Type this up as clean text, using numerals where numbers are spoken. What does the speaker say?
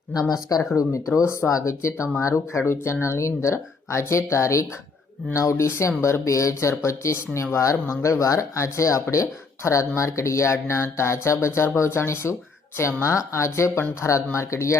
નમસ્કાર ખેડૂત મિત્રો, સ્વાગત છે તમારું ખેડૂત ચેનલની અંદર. આજે તારીખ 9 ડિસેમ્બર 2025ને વાર મંગળવાર. આજે આપણે થરાદ માર્કેટ યાર્ડના તાજા બજાર ભાવ જાણીશું, જેમાં આજે પણ થરાદ માર્કેટ યાર્ડ.